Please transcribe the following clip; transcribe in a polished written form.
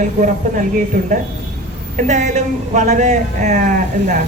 ഉറപ്പ് നൽകിയിട്ടുണ്ട്. എന്തായാലും വളരെ എന്താ.